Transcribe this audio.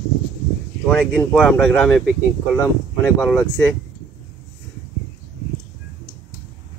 তো অনেকদিন পর আমরা গ্রামে পিকনিক করলাম, অনেক ভালো লাগছে।